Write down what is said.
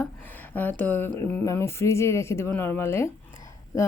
তো আমি ফ্রিজেই রেখে দেবো নর্মালে।